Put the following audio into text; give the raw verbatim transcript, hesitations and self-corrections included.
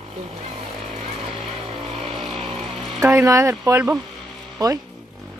Casi no va a hacer polvo hoy.